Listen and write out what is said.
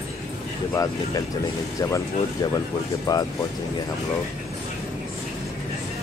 उसके बाद निकल चलेंगे जबलपुर। जबलपुर के बाद पहुंचेंगे हम लोग।